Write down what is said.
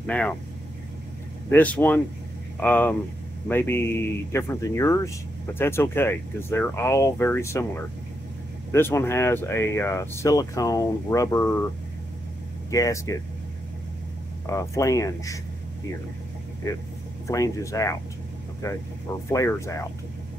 Now, this one may be different than yours, but that's okay because they're all very similar. This one has a silicone rubber gasket flange here. It flanges out, okay, or flares out.